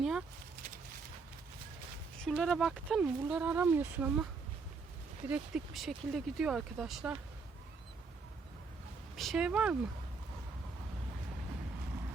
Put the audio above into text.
Ya. Şuralara baktın mı? Buraları aramıyorsun ama. Direkt dik bir şekilde gidiyor arkadaşlar. Bir şey var mı?